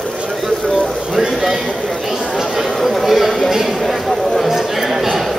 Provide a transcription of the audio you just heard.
Holiday, ausgestellt von Georg Pink aus Almbach.